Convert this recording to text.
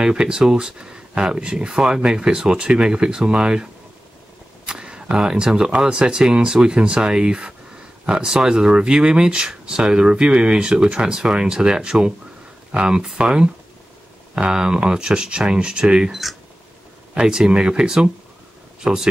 Megapixels, which is 5 megapixel or 2 megapixel mode. In terms of other settings, we can save size of the review image. So the review image that we're transferring to the actual phone, I'll just change to 18 megapixel. So obviously